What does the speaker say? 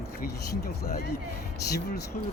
그게 신경 써야지. 집을 소유.